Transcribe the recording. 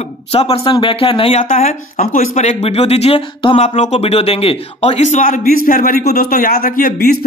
सप्रसंग व्याख्या नहीं आता है, हमको इस पर एक वीडियो दीजिए, तो हम आप लोगों को वीडियो देंगे। और इस बार 20 फरवरी को दोस्तों याद रखिए, 20